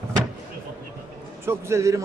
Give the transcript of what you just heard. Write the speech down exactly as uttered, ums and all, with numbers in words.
Çok güzel verim.